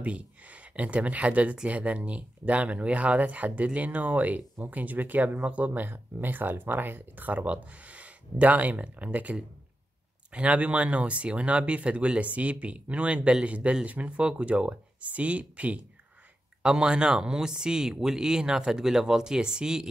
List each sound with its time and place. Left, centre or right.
0.0 s speech: centre